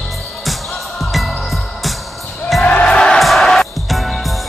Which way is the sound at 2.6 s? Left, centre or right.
Centre.